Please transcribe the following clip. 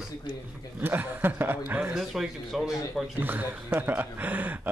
But this week it's only in Portuguese.